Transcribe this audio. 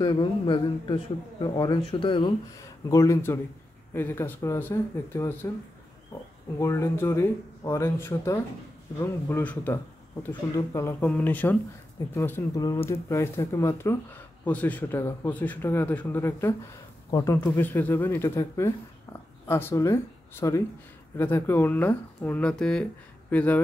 এবং ম্যাজেন্টা সুতা, অরেঞ্জ সুতা এবং গোল্ডেন জরি। এই যে কাজ করা আছে দেখতে পাচ্ছেন, গোল্ডেন জরি, অরেঞ্জ সুতা এবং ব্লু সুতা, কত সুন্দর কালার কম্বিনেশন দেখতে পাচ্ছেন। ব্লুর মধ্যে প্রাইস থাকে মাত্র 2500 টাকা। 2500 টাকা এত সুন্দর একটা cotton two piece পেয়ে যাবেন। এটা থাকবে আসলে, সরি, এটা থাকবে ওড়না, ওড়নাতে পেয়ে যাবেন।